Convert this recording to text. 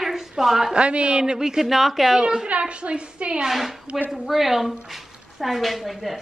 Spot. I mean, we could knock out. Tino could actually stand with room sideways like this.